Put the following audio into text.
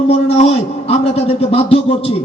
মনে না হয় আমরা তাদেরকে বাধ্য করছি।